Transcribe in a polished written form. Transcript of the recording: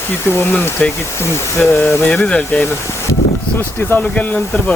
की तो म्हणतोय की तुमचं म्हणजे रिझल्ट आहे ना. सृष्टी चालू केल्यानंतर.